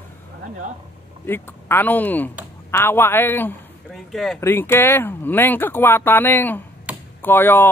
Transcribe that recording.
Anu awake ringkeh ning kekuatane kaya.